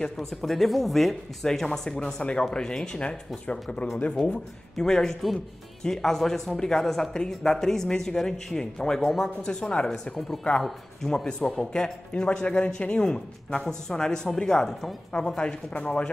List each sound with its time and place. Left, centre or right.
0.4 s speech: centre
9.4 s speech: left
9.8 s speech: centre
11.2 s speech: centre
15.1 s speech: centre